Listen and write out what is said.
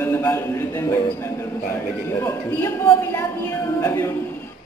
Naval and written by Ms. Mel Rosario. See you po. Family of two. See you po. We love you. Love you.